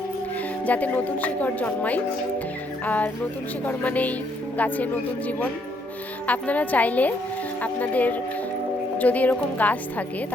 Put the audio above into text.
যাতে নতুন শিকড় জন্মায়। আর নতুন শিকড় মানেই গাছের নতুন জীবন। আপনারা চাইলে আপনাদের যদি এরকম গাছ থাকে।